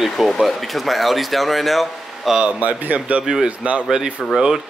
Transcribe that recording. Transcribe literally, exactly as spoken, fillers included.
Pretty cool, but because my Audi's down right now, uh, my B M W is not ready for road.